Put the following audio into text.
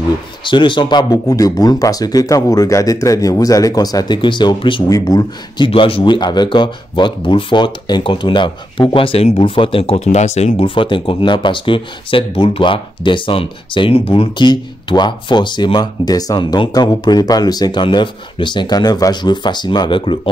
Ce ne sont pas beaucoup de boules parce que quand vous regardez très bien, vous allez constater que c'est au plus 8 boules qui doit jouer avec votre boule forte incontournable. Pourquoi c'est une boule forte incontournable? C'est une boule forte incontournable parce que cette boule doit descendre. C'est une boule qui doit forcément descendre. Donc quand vous prenez pas le 59, le 59 va jouer facilement avec le